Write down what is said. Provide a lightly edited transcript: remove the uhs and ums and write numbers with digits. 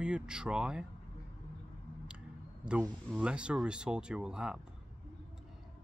You try, the lesser result you will have.